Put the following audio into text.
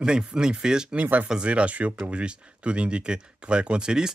Nem fez, nem vai fazer, acho eu, pelo visto, tudo indica que vai acontecer isso.